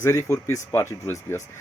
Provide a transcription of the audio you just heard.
Zeri 4 piece party dress viewers.